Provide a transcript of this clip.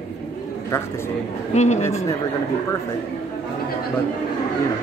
Practicing. It's never gonna be perfect, but.